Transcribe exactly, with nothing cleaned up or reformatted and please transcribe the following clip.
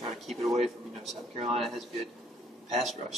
Trying to keep it away from, you know, South Carolina has good pass rush.